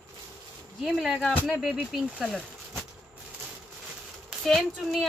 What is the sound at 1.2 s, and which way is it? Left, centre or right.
Speech, centre.